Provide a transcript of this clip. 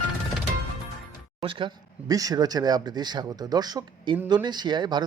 নমস্কার, বিশ্বের রচনায় আপনাদের স্বাগত। দর্শক, ইন্দোনেশিয়ায় ভারত।